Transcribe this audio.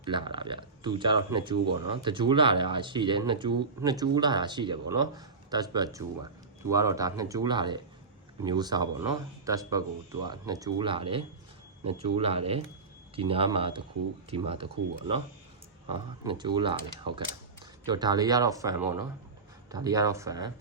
လာတာဗျ။သူကြတော့နှစ်ကြိုးပေါ့နော်တကြိုးလာတာရှိတယ်နှစ်ကြိုးနှစ်ကြိုးလာတာရှိတယ်ပေါ့နော်။ Touch pad ကြိုးပါ။သူကတော့ဒါနှစ်ကြိုးလာတဲ့မျိုးစားပေါ့နော်။ Touch pad ကိုသူကနှစ်ကြိုးလာတယ်နှစ်ကြိုးလာတယ်ဒီနားမှာတစ်ခုဒီမှာတစ်ခုပေါ့နော်ဟာနှစ်ကြိုးလာတယ်ဟုတ်ကဲ့ပြီးတော့ဒါလေးကတော့ fan ပေါ့နော်ဒါလေးကတော့ fan။